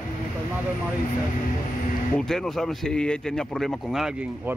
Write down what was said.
En el colmado de Marisa, eso fue. Usted no sabe si él tenía problemas con alguien o